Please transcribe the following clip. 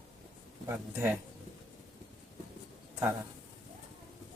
বা দে তারা।